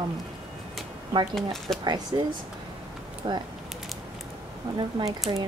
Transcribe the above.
marking up the prices, but one of my Korean